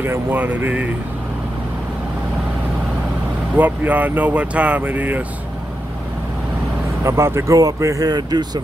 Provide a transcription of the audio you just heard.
In one of these. Well, y'all know what time it is. I'm about to go up in here and do some